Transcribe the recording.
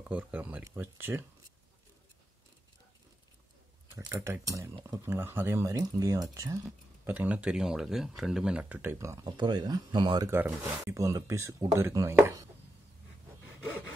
பக்கம் இருக்கிற மாதிரி வச்சு கரெக்டாக டைட் பண்ணிடணும். ஓகேங்களா? அதே மாதிரி இங்கேயும் வச்சு பார்த்தீங்கன்னா தெரியும் உங்களுக்கு, ரெண்டுமே நட்டு டைப் தான். அப்புறம் இதை நம்ம அறுக்க ஆரம்பிக்கலாம். இப்போ அந்த பீஸ் உட்டு இருக்குன்னு வைங்க.